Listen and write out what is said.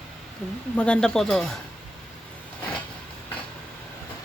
Maganda po to.